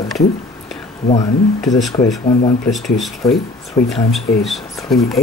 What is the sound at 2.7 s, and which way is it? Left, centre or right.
Speech, centre.